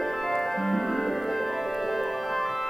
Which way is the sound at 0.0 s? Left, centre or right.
Centre.